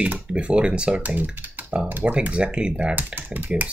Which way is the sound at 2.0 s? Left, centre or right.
Right.